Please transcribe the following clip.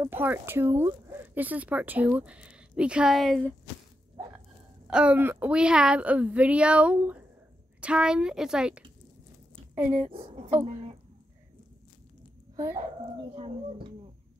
Part two. This is part two because we have a video time. It's like, and it's It's a minute. What? Video time is a minute.